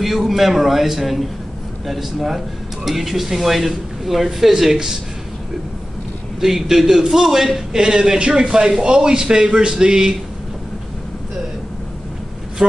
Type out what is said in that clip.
You who memorize, and that is not the interesting way to learn physics, the fluid in a Venturi pipe always favors the